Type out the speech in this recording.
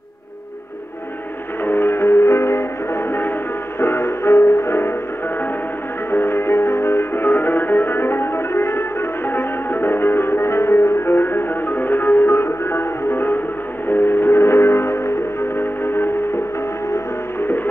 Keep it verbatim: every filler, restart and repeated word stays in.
(no speech)